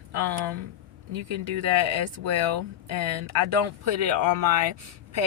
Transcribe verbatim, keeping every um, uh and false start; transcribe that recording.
Um, you can do that as well. And I don't put it on my page.